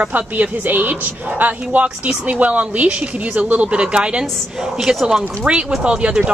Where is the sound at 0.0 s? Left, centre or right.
Right.